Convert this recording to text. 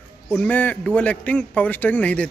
उनमें dual acting power steering नहीं देती।